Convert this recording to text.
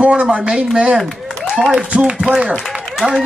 Corner, my main man, 5-tool player. Not only